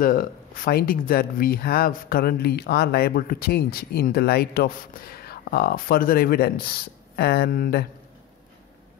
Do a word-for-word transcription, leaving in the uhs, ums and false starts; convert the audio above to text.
The findings that we have currently are liable to change in the light of uh, further evidence. And.